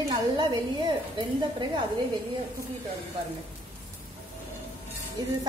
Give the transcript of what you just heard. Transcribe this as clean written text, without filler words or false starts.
நல்லா வெளியே வெந்த பிறகு அதுவே வெளியே தூக்கிட்டு வருது பாருங்க. இது.